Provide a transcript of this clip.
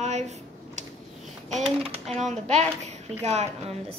And on the back, we got the